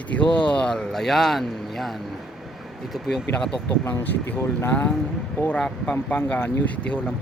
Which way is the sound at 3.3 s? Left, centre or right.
Centre.